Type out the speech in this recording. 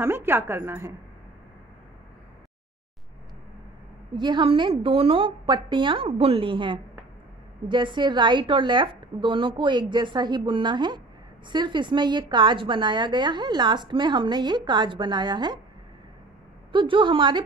हमें क्या करना है। ये हमने दोनों पट्टियां बुन ली हैं, जैसे राइट और लेफ्ट दोनों को एक जैसा ही बुनना है। सिर्फ इसमें ये काज बनाया गया है, लास्ट में हमने ये काज बनाया है। तो जो हमारे